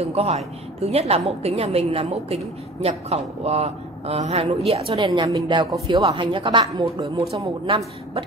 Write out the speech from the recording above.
Từng câu hỏi. Thứ nhất là mẫu kính nhà mình là mẫu kính nhập khẩu hàng nội địa, cho nên nhà mình đều có phiếu bảo hành nha các bạn, 1 đổi 1 trong 1 năm. Bất.